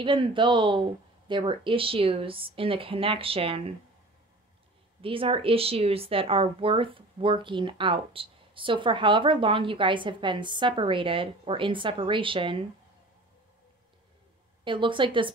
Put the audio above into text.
Even though there were issues in the connection, these are issues that are worth working out. So for however long you guys have been separated or in separation, it looks like this